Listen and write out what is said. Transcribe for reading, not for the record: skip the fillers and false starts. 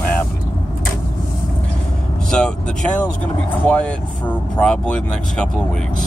Happen. So the channel is going to be quiet for probably the next couple of weeks.